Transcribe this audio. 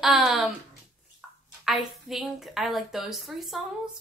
I think I like those three songs.